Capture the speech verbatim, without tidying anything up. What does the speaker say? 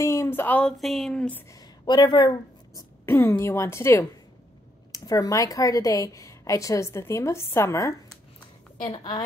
Themes, all of themes, whatever you want to do. For my card today, I chose the theme of summer, and I